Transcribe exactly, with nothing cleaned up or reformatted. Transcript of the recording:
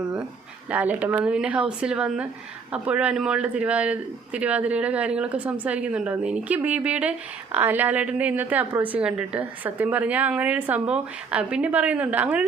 ലാലേട്ടൻ വന്ന് പിന്നെ ഹൗസിൽ വന്ന് അപ്പോഴും അനുമോളുടെ തിരുവാതിര തിരുവാതിരയുടെ കാര്യങ്ങളൊക്കെ സംസാരിക്കുന്നുണ്ടായിരുന്നു. എനിക്ക് ബീബിയുടെ ലാലേട്ടന്റെ ഇന്നത്തെ അപ്രോച്ച് കണ്ടിട്ട് സത്യം പറഞ്ഞാൽ അങ്ങനെ ഒരു സംഭവം പിന്നെ പറയുന്നുണ്ട് അങ്ങനെ.